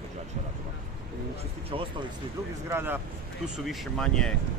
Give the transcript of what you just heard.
Izvođača radova. Što se tiče ostalih svih drugih zgrada, tu su više manje.